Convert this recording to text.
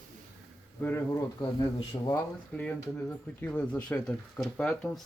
Перегородка не зашивалась, клієнти не захотіли, зашита карпетом.